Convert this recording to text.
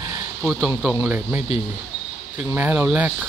พูดตรงๆ rate ไม่ดี ถึงแม้เราแลก